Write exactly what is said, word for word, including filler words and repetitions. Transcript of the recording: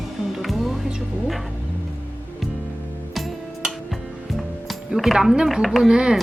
이 정도로 해주고 여기 남는 부분은